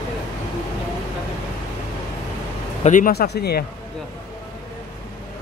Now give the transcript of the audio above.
Tadi Mas saksinya ya? Ya.